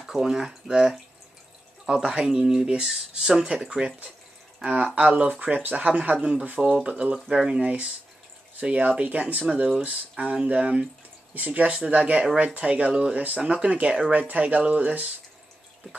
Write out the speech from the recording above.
Corner there, or behind the Anubias, some type of crypt. I love crypts. I haven't had them before, but they look very nice. So yeah, I'll be getting some of those. And he suggested I get a red tiger lotus. I'm not going to get a red tiger lotus.